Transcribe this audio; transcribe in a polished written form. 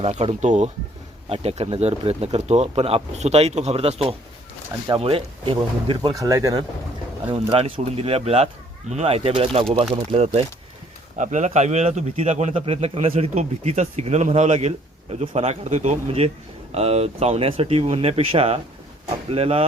फणा काढून तो अटॅक करण्याचा प्रयत्न करतो, पण स्वतःही तो घाबरत असतो आणि त्यामुळे हे बघा, उंदीर पण खाल्लाय त्यानं आणि उंदराने सोडून दिलेल्या बिळात, म्हणून आयत्या बिळात नागोबा असं म्हटलं जातं आहे. आपल्याला काही वेळेला तो भीती दाखवण्याचा प्रयत्न करण्यासाठी तो भीतीचा सिग्नल म्हणावा लागेल. जो फणा काढतोय तो म्हणजे चावण्यासाठी म्हणण्यापेक्षा आपल्याला.